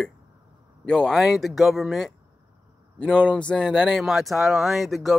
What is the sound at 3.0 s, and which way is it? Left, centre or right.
Speech, centre.